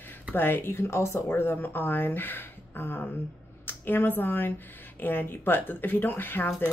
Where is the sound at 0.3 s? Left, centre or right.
Left.